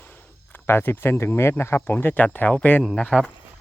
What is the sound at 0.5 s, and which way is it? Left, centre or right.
Speech, left.